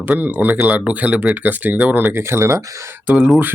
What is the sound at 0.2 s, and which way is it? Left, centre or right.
Speech, right.